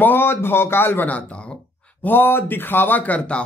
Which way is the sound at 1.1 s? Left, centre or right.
Left.